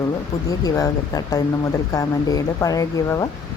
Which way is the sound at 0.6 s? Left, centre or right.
Centre.